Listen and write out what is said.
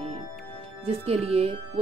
हैं, जिसके लिए वो।